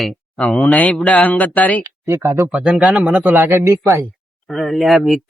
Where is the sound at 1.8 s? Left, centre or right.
Right.